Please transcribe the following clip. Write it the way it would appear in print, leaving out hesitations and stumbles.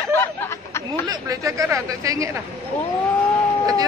Mulut boleh cakap dah, tak sengit dah. Oh. Nanti.